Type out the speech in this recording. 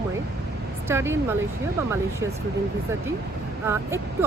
Study in Malaysia বা Malaysia student ভিসাটি একটু।